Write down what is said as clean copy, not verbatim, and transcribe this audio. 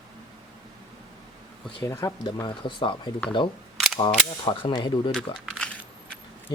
โอเคนะครับ เดี๋ยวมาทดสอบให้ดูกันเดี๋ยวขอถอดข้างในให้ดูด้วยดีกว่า